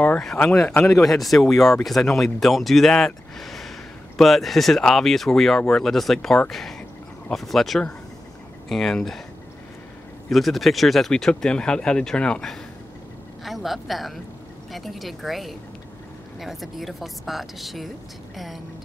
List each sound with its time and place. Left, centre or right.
0.0 s a sound: centre
0.8 s speech: centre
3.3 s a sound: centre
4.2 s speech: centre
10.3 s speech: centre
13.4 s a woman's voice: centre